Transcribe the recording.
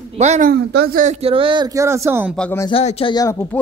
Bueno, entonces quiero ver qué horas son para comenzar a echar ya las pupusas.